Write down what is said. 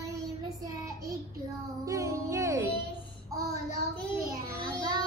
Yay, yay.